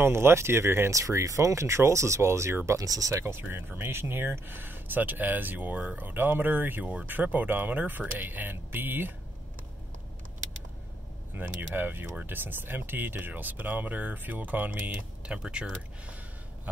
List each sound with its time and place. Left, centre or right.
0.0 s speech: right
0.9 s speech: right
2.9 s speech: right
3.3 s speech: right
11.3 s speech: right
15.3 s speech: centre